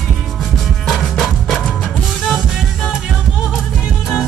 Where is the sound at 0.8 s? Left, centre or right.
Centre.